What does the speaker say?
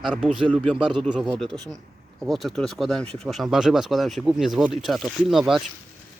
Arbuzy lubią bardzo dużo wody. To są owoce, które składają się, przepraszam, warzywa składają się głównie z wody i trzeba to pilnować.